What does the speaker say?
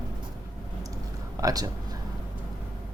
আচ্ছা।